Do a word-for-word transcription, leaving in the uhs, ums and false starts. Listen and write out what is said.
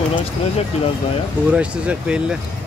Uğraştıracak biraz daha ya. Uğraştıracak belli.